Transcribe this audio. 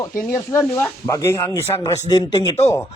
10 years lang, di ba? Maging ang isang residenteng ito.